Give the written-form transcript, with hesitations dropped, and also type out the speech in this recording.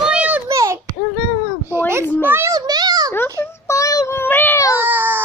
Spoiled milk. This is spoiled It's spoiled milk. This is spoiled milk.